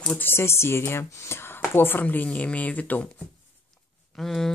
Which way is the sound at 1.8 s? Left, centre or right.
Left.